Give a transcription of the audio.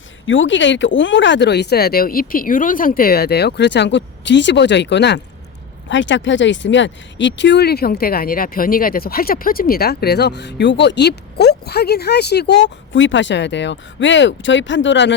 여기가 이렇게 오므라들어 있어야 돼요. 잎이 이런 상태여야 돼요. 그렇지 않고 뒤집어져 있거나 활짝 펴져 있으면 이 튤립 형태가 아니라 변이가 돼서 활짝 펴집니다. 그래서 요거 잎 꼭 확인하시고 구입하셔야 돼요. 왜 저희 판도라는